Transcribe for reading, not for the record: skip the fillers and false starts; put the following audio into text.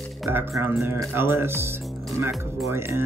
Background there, Ellis, McAvoy,